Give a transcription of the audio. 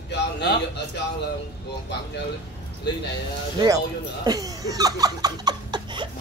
Cho ly, cho là còn quặng cho ly này rượu vô nữa.